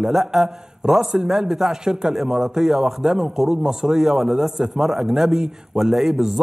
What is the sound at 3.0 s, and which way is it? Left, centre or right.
A man's voice, centre.